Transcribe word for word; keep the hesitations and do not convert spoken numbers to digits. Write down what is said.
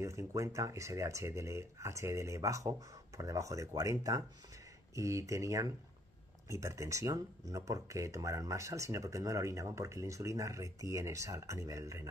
cincuenta, S D H D L, H D L bajo, por debajo de cuarenta, y tenían hipertensión, no porque tomaran más sal, sino porque no la orinaban, porque la insulina retiene sal a nivel renal.